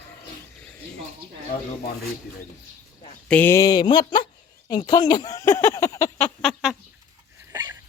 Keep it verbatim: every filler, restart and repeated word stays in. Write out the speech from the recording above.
เออบอลรีบอยู่เลย เตเมือดนะเอ็งเครื่องยัง